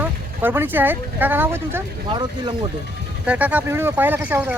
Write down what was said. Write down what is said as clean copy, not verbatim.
परभणीचे आहेत. काका, नाव काय तुमचं? मारुती लंगोटे. तर काका, आपले व्हिडिओ पाहायला कसे आवडतात?